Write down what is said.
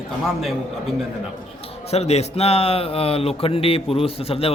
તમામને હું અભિનંદન આપું છું. સર, દેશના લોખંડી પુરુષ સરદાર.